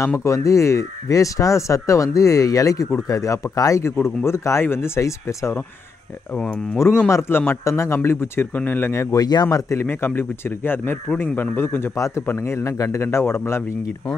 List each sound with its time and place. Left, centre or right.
0.2 s speech: left
3.5 s speech: left
4.0 s speech: left
7.1 s speech: left
7.6 s speech: left
9.1 s speech: left
9.8 s speech: left
12.4 s speech: left